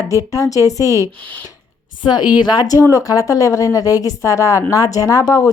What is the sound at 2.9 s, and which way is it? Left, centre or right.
A woman's voice, left.